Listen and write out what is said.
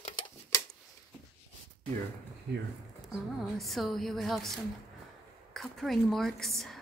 Here. So here we have some coppering marks.